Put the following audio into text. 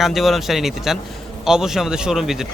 কাঞ্জিভরম শাড়ি নিতে চান, অবশ্যই আমাদের শোরুম ভিজিট।